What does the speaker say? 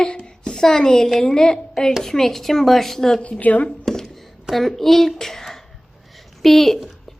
Saniyelerini ölçmek için başlatacağım. Hem ilk bir.